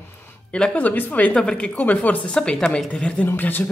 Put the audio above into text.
E la cosa mi spaventa perché, come forse sapete, a me il tè verde non piace.